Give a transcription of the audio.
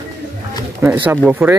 Nek subwoofer.